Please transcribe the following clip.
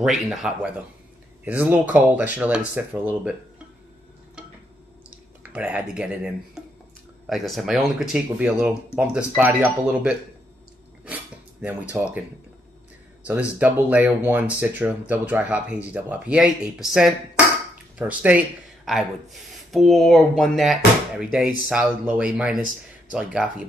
Great in the hot weather. It is a little cold. I should have let it sit for a little bit. But I had to get it in. Like I said, my only critique would be a little, bump this body up a little bit. Then we talking. So this is double layer 1 Citra, double dry hop hazy double IPA, 8%. First State. I would 4-1 that every day. Solid low A minus. That's all I got for you.